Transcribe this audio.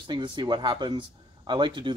To see what happens. I like to do